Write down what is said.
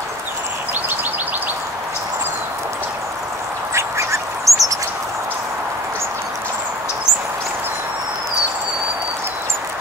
(no speech)